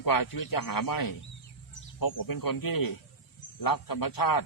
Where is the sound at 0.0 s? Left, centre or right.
Left.